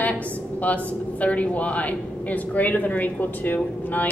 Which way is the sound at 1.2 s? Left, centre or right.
Left.